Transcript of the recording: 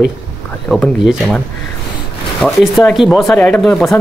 भाई, ओपन कीजिए सामान। और इस तरह की बहुत सारे आइटम तुम्हें पसंद।